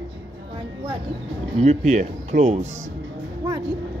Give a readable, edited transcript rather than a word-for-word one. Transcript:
What? Repair, close. What?